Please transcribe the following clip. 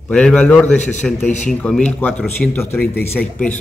Por el valor de 65.436 pesos.